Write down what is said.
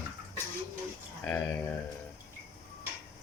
เออ